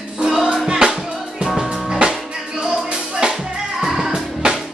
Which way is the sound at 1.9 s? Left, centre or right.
Centre.